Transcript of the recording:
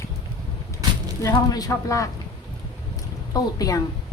ในห้องนี้ชอบลาก ตู้เตียง